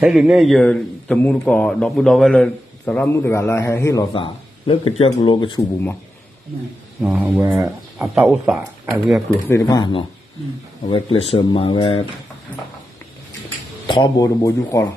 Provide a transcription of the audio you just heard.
ဟဲဒုးန့ၢ်ယတမူတကိး ဒီပုၢ်ဒီဝဲၢ်လၢ သရၣ်မုၣ်တဂၤလၢဟဲဟ့ၣ်လီၤသး လၢကစၢၢ်ကလိကဆူးပူၤမး, အဝဲ အတၢ်အိၣ်သးအဂ့ၢ်အကျိၤသ့ၣ်တဖၣ်နီၤ, အဝဲကျဲးစၢးမၤဝဲ ထီဘိတဘိယူၢ်ဃီလီၤ.